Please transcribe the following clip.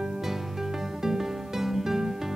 (no speech)